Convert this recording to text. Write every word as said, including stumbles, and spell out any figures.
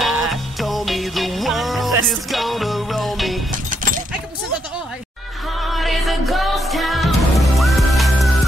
Told me the world is gonna roll me. Ay, kapuso totoo. Ay. Heart is a ghost town.